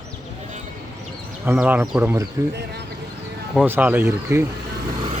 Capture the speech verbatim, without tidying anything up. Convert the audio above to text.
அன்னதான கூடம் இருக்குது, கோசாலை இருக்குது.